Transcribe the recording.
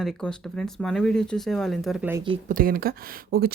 request friends, మన video చూసే వాళ్ళు ఇంతవరకు లైక్ ఇవ్వకపోతే కనుక ఒక